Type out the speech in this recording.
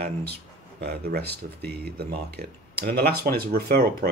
the rest of the market. And then the last one is a referral